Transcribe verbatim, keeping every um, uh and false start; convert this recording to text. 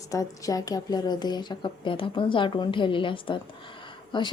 असतात, ज्या की आपल्या हृदयाच्या कप्प्यात आपण साठवून ठेवलेल्या असतात. अशा.